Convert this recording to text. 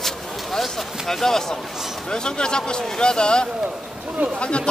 잘했어. 잘 잡았어. 왼손 잡고 있으면 유리하다.